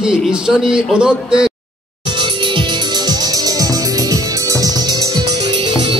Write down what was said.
ひ一緒に踊って。